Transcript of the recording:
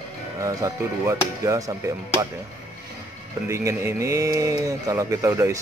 1, 2, 3 sampai 4 ya. Pendingin ini kalau kita udah isi.